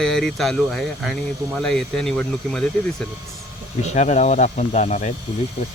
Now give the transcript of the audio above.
तयारी चालू आहे आणि तुम्हाला येत्या निवडणुकीमध्ये ते दिसेलच. विशाळगडावर आपण जाणार आहे. पोलीस.